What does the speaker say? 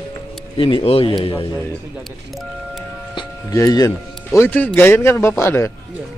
Ini, oh iya. Giant. Oh itu Giant kan Bapak ada? Iya.